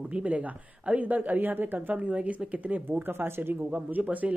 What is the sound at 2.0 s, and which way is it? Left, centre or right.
Speech, right.